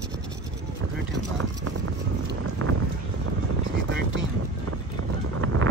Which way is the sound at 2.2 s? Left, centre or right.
Right.